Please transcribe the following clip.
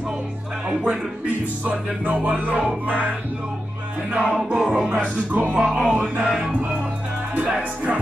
And when the beef's on, you know I love man. And I don't borrow man, she's got my own name. Lights, camera.